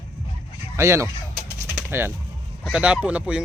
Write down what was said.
Ayan oh. Ayan. Nakadapo na po yung